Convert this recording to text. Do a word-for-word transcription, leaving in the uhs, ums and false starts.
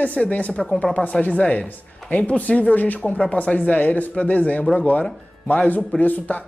Antecedência para comprar passagens aéreas. É impossível a gente comprar passagens aéreas para dezembro agora, mas o preço está